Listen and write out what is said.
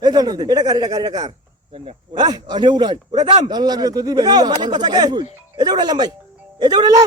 এই ধানটা দিন। এটা কার, এটা কার, এটা কার? হ্যাঁ। আনে উড়াই। ওটা দাম। ধান লাগলে তো দিবেন। এটাও মালিক বাচ্চাকে। এই যে উড়াইলাম ভাই, এই যে উড়াইলাম।